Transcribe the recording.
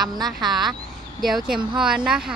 นะคะ เดี๋ยวเข็มพรนะคะ